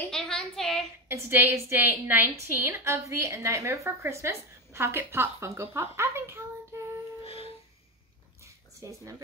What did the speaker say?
And Hunter. And today is day 19 of the Nightmare Before Christmas Pocket Pop Funko Pop Advent Calendar. Today's number